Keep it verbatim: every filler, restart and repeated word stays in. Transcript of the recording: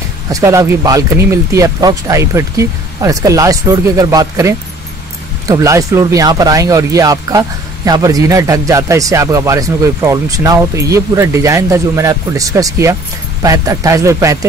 उसके बाद आपकी बालकनी मिलती है अप्रॉक्स ढाई फीट की। और इसका लास्ट फ्लोर की अगर बात करें तो लास्ट फ्लोर भी यहाँ पर आएंगे और ये आपका यहाँ पर जीना ढक जाता है, इससे आपका बारिश में कोई प्रॉब्लम ना हो। तो ये पूरा डिजाइन था जो मैंने आपको डिस्कस किया अट्ठाईस बाई पैंतीस।